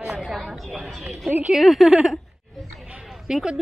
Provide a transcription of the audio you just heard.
Thank you. Lingkod.